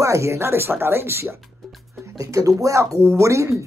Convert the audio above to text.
Puedas llenar esa carencia. Es que tú puedas cubrir.